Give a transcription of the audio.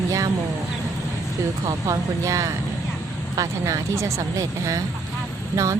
ย่าโม คือขอพรคุณย่า ปรารถนาที่จะสำเร็จนะคะ น้อม